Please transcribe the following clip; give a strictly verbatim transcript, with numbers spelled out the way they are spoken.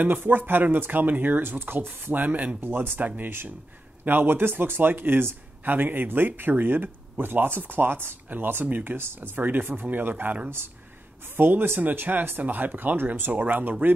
And the fourth pattern that's common here is what's called phlegm and blood stagnation. Now, what this looks like is having a late period with lots of clots and lots of mucus. That's very different from the other patterns. Fullness in the chest and the hypochondrium, so around the ribs.